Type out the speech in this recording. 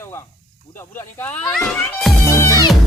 Orang. Budak-budak ni kan.